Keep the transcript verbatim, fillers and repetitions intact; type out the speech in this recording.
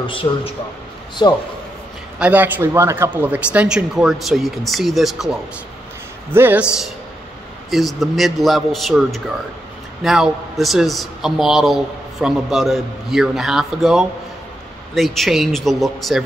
SurgeGuard. So I've actually run a couple of extension cords so you can see this close. This is the mid-level SurgeGuard. Now, this is a model from about a year and a half ago. They change the looks every